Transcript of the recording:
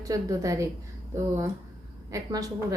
14 তারিখ, তো এক মাস পুরা।